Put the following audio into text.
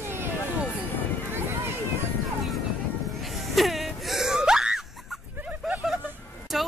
Zo.